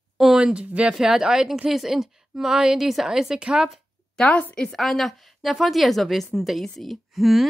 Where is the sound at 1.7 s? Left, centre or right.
Centre.